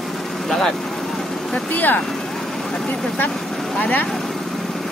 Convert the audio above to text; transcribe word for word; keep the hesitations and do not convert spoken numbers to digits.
Silakan. Setia, tapi tetap pada.